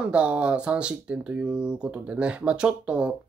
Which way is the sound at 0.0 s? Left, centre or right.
Centre.